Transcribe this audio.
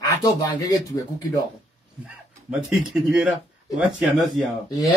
Atũbange gĩtuĩku kidogo. Matingĩnyuĩra gwa ciana ciao.